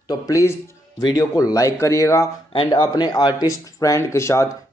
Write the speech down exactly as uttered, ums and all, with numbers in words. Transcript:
तो please video को like करिएगा एंड अपने आर्टिस्ट फ्रेंड के साथ।